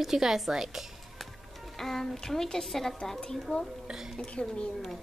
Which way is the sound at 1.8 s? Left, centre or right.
Centre.